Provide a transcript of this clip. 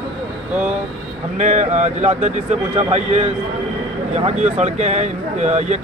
तो हमने जिला अध्यक्ष जी से पूछा, भाई ये यहाँ की जो सड़कें हैं ये।